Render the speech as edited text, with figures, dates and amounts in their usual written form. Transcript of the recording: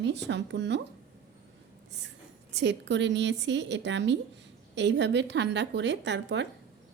আমি সম্পূর্ণ সেট করে নিয়েছি। এটা আমি এইভাবে ঠান্ডা করে তারপর।